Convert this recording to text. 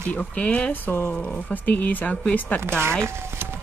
Okay, so first thing is a quick start guide.